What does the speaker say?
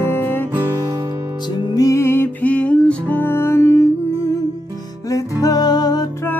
จะมีเพียงฉัน และเธอตรา